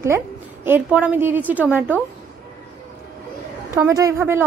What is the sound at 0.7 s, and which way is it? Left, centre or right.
A woman's voice, centre.